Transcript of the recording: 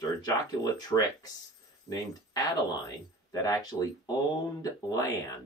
Joculatrix, named Adeline, that actually owned land.